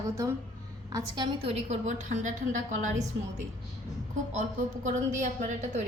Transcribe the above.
স্বাগতম। আজকে আমি তৈরি করব ঠান্ডা ঠান্ডা কলার স্মুদি। খুব অল্প উপকরণ দিয়ে আপনারা এটা তৈরি।